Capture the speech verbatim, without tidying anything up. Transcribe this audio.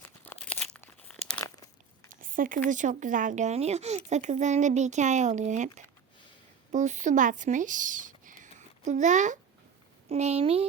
Sakızı çok güzel görünüyor. Sakızlarında bir hikaye oluyor hep. Bu su batmış. Bu da neymiş?